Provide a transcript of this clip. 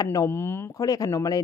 นมเขาเรียกขนมอะไร